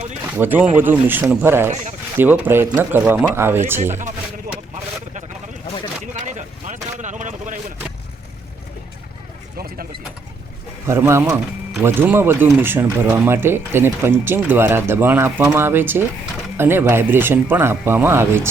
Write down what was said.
વધુમાં વધુ મિશ્રણ ભરાય તેવો પ્રયત્ન કરવામાં આવે છે. ફરમામાં વધુમાં વધુ મિશ્રણ ભરવા માટે તેને પંચિંગ દ્વારા દબાણ આપવામાં આવે છે અને વાઇબ્રેશન પણ આપવામાં આવે છે.